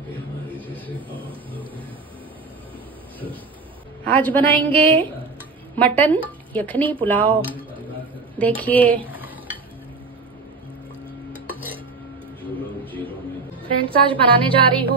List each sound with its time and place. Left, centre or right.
4.1 s a woman's voice: centre
8.4 s a woman's voice: centre
9.0 s cutlery: centre
11.3 s a sound: centre
13.8 s music: right